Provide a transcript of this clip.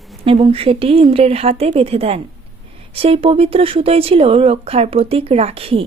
এবং সেটি ইন্দ্রের হাতে বেঁধে দেন। সেই পবিত্র সুতোই ছিল রক্ষার প্রতীক রাখি।